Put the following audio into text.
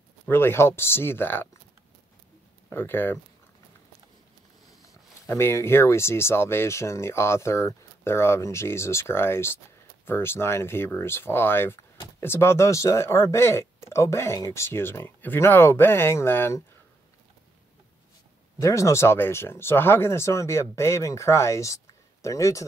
Really help see that. Okay. I mean, here we see salvation, the author thereof in Jesus Christ, verse 9 of Hebrews 5. It's about those that are obeying, excuse me. If you're not obeying, then there's no salvation. So how can someone be a babe in Christ? They're new to